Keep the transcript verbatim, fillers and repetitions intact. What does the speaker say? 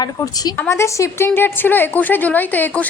করছি। আমাদের shifting date ছিল একুশে জুলাই, তো একুশে।